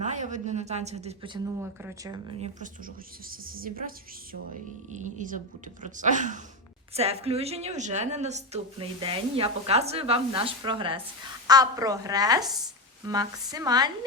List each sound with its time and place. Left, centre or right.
0.0 s a woman's voice: right
3.5 s a woman's voice: right